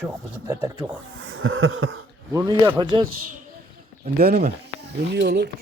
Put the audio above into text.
Çok bizim petek çok. Bunu yapacağız. Öndeni mi? Bu niye olur?